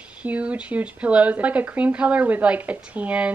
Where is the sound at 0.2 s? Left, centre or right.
Centre.